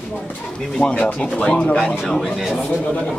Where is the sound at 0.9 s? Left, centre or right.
Left.